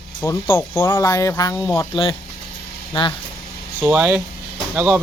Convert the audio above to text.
ฝนตกฝนอะไรพังหมดเลย นะ สวยแล้วก็